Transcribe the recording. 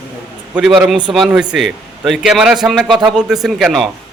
পরিবারে মুসলমান হয়েছে। তো এই ক্যামেরার সামনে কথা বলতেছেন কেন?